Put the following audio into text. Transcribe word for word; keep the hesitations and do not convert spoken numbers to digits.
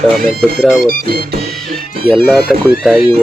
ಆಮೇಲೆ ಭದ್ರಾವತಿ ಎಲ್ಲತಕ್ಕೂ ಈ ತಾಯಿ.